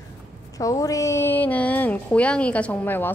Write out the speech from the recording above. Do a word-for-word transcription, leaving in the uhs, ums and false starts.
겨울이는 고양이가 정말 와서.